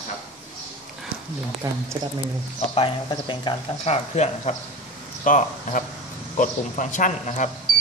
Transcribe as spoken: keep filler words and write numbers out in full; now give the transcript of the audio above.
ครับ ดูการ setup เมนู ต่อไปนะครับก็จะเป็นการตั้งค่าเครื่องนะครับ ก็นะครับกดปุ่มฟังก์ชันนะครับ